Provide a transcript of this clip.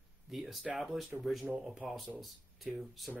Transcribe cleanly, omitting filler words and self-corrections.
the established original apostles to Samaria.